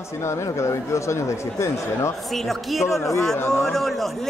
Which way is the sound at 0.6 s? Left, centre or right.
Left.